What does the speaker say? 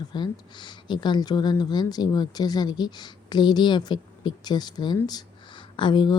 Friends. ఇక్కడ చూడండి friends, ఇవి వచ్చేసరికి 3D effect pictures friends. అవి.